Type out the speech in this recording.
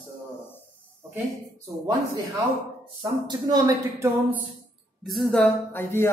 Okay, so once we have some trigonometric terms, this is the idea.